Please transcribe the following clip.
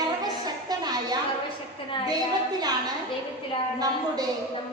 സർവശക്തനായ സർവശക്തനായ ദൈവത്തിലാണ് ദൈവത്തിലാണ് നമ്മുടെ.